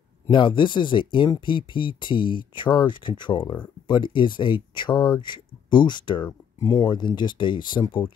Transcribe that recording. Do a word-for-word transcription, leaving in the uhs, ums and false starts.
Now this is a M P P T charge controller, but it's a charge booster more than just a simple